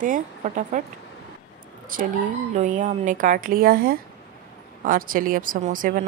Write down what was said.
हैं फटाफट। चलिए लोइयाँ हमने काट लिया है और चलिए अब समोसे बना।